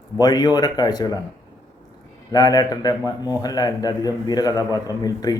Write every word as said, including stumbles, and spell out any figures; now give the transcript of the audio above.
വഴിയോര കാഴ്ചകളാണ്. ലാലേട്ടന്റെ, മോഹൻലാലിന്റെ അതിഗംഭീര കഥാപാത്രം മിലിറ്ററി.